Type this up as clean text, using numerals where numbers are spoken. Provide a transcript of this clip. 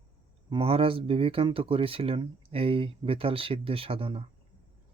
মহারাজ বিবেকানন্দ করেছিলেন এই বেতাল সিদ্ধের সাধনা।